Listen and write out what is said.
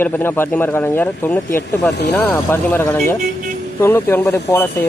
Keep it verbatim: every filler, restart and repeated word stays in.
ஏழு பார்த்தீங்கன்னா பருத்திமர கலைஞர், தொண்ணூற்றி எட்டு பார்த்தீங்கன்னா பருத்திமர கலைஞர், தொண்ணூற்றி ஒன்பது போல.